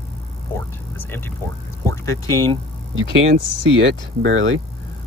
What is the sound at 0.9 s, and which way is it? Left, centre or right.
Speech, centre.